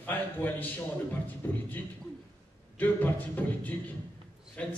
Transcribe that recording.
20 coalitions de partis politiques, 2 partis politiques, 26.